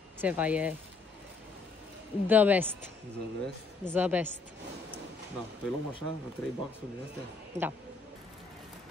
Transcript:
Ceva e the best. The best. The best. Da, păi luăm așa, vreo 3 boxuri din astea? Da.